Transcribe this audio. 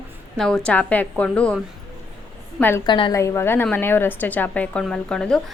ನಾವು ಚಾಪೆ ಹಾಕ್ಕೊಂಡು ಮಲ್ಕೊಳಲ್ಲ ಇವಾಗ. ನಮ್ಮ ಮನೆಯವರಷ್ಟೇ ಚಾಪೆ ಹಾಕ್ಕೊಂಡು ಮಲ್ಕೊಳೋದು.